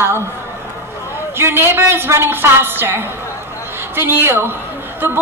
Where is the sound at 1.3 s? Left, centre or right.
Right.